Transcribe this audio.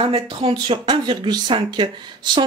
1,30 m sur 1,5 cm.